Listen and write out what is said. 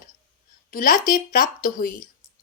तुला ते प्राप्त होईल.